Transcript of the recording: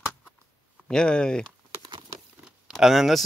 Yay! And then this